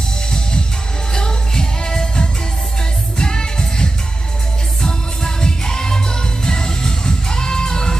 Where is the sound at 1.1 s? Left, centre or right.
Left.